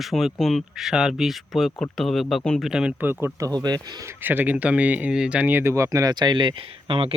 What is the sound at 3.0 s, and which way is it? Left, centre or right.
Speech, right.